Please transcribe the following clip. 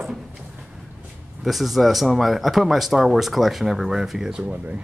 This is some of my, I put my Star Wars collection everywhere, if you guys are wondering.